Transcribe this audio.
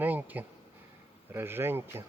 Риженькі, риженькі.